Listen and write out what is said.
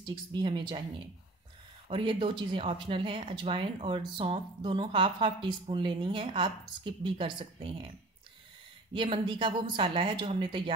Sticks भी हमें चाहिए। और ये दो चीज़ें ऑप्शनल हैं, अजवाइन और सौंफ दोनों half half teaspoon लेनी है, आप स्किप भी कर सकते हैं। ये मंदी का वो मसाला है जो हमने तैयार।